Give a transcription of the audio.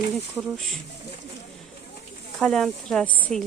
50 kuruş. Kalem tıraş.